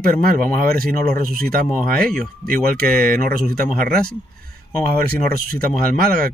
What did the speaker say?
Mal. Vamos a ver si no los resucitamos a ellos, igual que no resucitamos al Racing. Vamos a ver si no resucitamos al Málaga.